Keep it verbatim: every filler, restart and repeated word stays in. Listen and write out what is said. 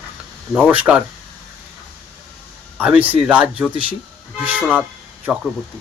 নমস্কার, আমি শ্রী রাজ জ্যোতিষী বিশ্বনাথ চক্রবর্তী।